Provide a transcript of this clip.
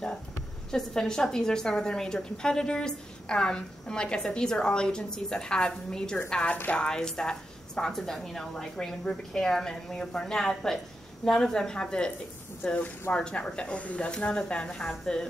Just to finish up, these are some of their major competitors. And like I said, these are all agencies that have major ad guys that sponsor them, you know, like Raymond Rubicam and Leo Burnett, but none of them have the large network that Ogilvy does. None of them have the